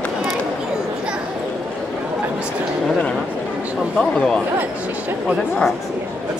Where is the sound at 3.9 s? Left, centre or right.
Centre.